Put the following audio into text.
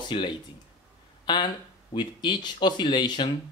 Oscillating. And with each oscillation,